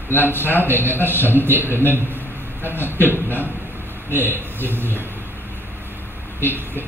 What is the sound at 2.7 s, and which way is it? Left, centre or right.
Speech, left.